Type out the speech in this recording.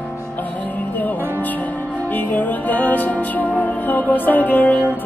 爱的完全，一个人的成全，好过三个人。